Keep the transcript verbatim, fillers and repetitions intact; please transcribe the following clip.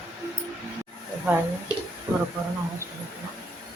பாருங்கள், கொர கொரன்னு அரைச்சி எடுக்கலாம்.